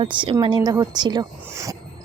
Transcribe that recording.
মানে হচ্ছিল।